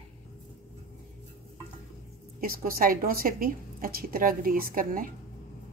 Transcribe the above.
इसको साइडों से भी अच्छी तरह ग्रीस करना है।